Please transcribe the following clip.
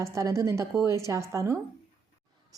చేస్తారు, అందుకే నేను తక్కువ వేసి చేస్తాను.